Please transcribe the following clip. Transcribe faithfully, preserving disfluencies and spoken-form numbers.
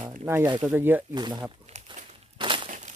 หน้าใหญ่ก็จะเยอะอยู่นะครับ